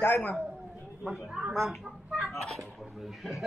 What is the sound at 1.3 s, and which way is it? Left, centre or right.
Speech, centre.